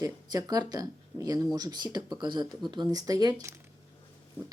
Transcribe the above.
Ця карта, я не можу всі так показати, от вони стоять.